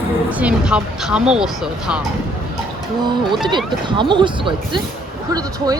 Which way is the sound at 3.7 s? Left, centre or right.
Centre.